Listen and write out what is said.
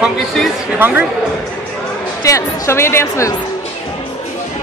Pumpkin seeds? You hungry? Dance. Show me a dance move.